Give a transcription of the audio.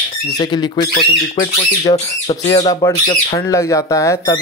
जैसे कि लिक्विड पोटी जब सबसे ज़्यादा बर्ड जब ठंड लग जाता है तब।